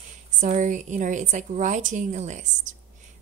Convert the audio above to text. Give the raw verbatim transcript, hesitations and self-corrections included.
So, you know, it's like writing a list.